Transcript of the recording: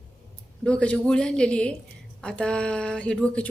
डोक्याची गोळी आणलेली आहे. आता ही डोक्याची.